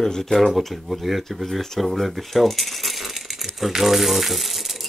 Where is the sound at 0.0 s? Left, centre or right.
Centre.